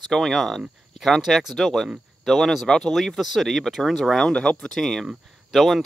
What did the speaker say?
Going on. He contacts Dylan. Dylan is about to leave the city, but turns around to help the team. Dylan